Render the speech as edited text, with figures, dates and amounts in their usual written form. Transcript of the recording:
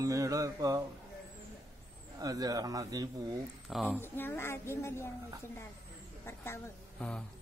അമ്മയുടെ ഇപ്പോൾ ദഹനത്തിന് പോവും. ഞാൻ ആദ്യം കല്യാണം കഴിച്ചിട്ടുണ്ടായിരുന്നു ഭർത്താവ്.